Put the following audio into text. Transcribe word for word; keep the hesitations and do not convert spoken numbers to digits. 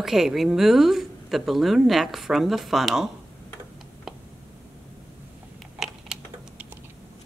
Okay, remove the balloon neck from the funnel.